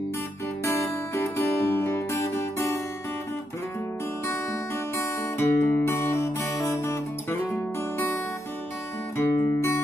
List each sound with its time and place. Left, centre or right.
0.7 s music: left
4.9 s music: left